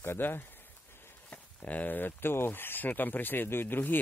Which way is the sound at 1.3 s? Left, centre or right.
Left.